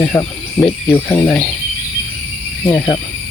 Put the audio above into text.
นะครับเม็ดอยู่ข้างใน เนี่ยครับ